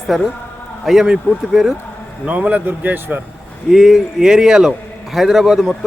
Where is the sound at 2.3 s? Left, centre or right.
Right.